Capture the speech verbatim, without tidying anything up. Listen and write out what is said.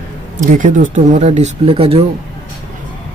देखिए दोस्तों, हमारा डिस्प्ले का जो।